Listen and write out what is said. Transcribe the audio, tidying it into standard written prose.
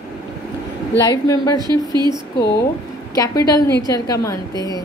Life membership fees को capital nature का मानते हैं।